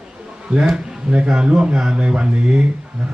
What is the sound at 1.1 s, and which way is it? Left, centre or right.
A man's voice, right.